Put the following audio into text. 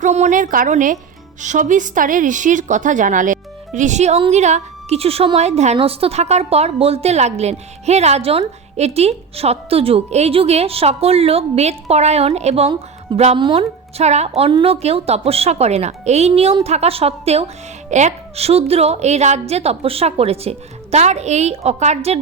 আক্রমণের কারণে সবিস্তারে ঋষির কথা জানালেন। ঋষি অঙ্গিরা কিছু সময় ধ্যানস্থ থাকার পর বলতে লাগলেন, হে রাজন, এটি সত্যযুগ। এই যুগে সকল লোক বেদপরায়ণ এবং ব্রাহ্মণ ছাড়া অন্য কেউ তপস্যা করে না। এই নিয়ম থাকা সত্ত্বেও এক শূদ্র এই রাজ্যে তপস্যা করেছে। তার এই অকার্যের।